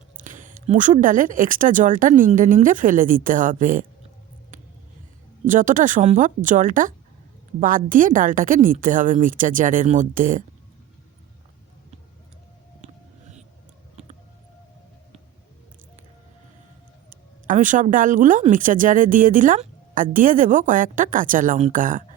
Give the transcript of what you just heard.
মুসুর ডালের এক্সট্রা জলটা নিংড়ে নিংড়ে ফেলে দিতে হবে। যতটা সম্ভব জলটা বাদ দিয়ে ডালটাকে নিতে হবে মিক্সচার জারের মধ্যে। আমি সব ডালগুলো মিক্সচার জারে দিয়ে দিলাম আর দিয়ে দেব কয়েকটা কাঁচা লঙ্কা।